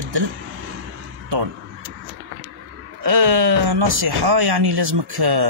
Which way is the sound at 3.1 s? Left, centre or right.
Right.